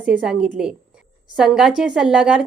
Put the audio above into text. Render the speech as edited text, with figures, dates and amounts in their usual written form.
असे सांगितले. संघाचे सल्लागार.